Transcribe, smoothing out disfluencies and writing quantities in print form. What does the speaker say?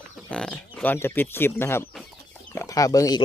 ก่อนจะปิดคลิปนะครับก็พาเบิ่งอีก